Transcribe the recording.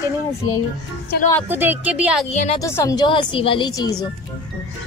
नहीं हंसी आई। चलो आपको देख के भी आ गई है ना, तो समझो हंसी वाली चीज हो।